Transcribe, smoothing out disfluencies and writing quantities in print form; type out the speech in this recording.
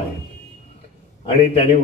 आहेत आणि त्यांनी.